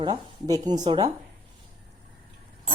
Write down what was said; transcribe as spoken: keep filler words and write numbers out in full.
थोडा बेकिंग सोडा.